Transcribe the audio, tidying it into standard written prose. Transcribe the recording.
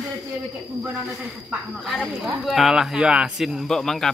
Dhewe kek bumbon ana sing pepak ngono. Alah ya asin mbok mang.